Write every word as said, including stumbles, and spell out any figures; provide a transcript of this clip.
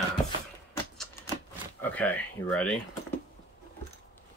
Okay, you ready?